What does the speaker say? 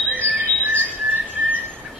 (no speech)